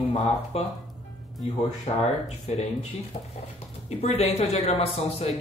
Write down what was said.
Um mapa de Rorschach diferente. E por dentro a diagramação segue